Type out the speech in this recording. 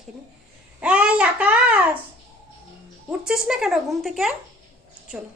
এই আকাশ, উঠছিস না কেন ঘুম থেকে? চলো।